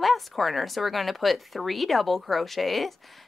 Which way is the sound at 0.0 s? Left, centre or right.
Centre.